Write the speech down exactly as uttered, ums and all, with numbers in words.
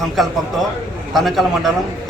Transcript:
సంకల్పంతో తనకల్ మండలం.